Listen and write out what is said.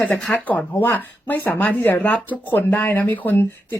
จะคัดก่อนเพราะว่าไม่สามารถที่จะรับทุกคนได้นะมีคนจิต